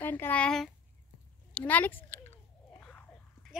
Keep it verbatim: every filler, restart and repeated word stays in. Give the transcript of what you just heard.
पहन कर आया है ना एलेक्स।